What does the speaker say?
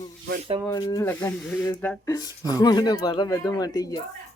વર્તમાન લગન જોયું હતા, મને ભરો બધું મટી ગયા.